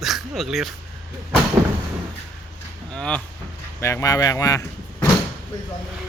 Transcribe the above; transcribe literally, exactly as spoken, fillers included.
บักรีบ เอา แบกมาแบกมา ไปสอน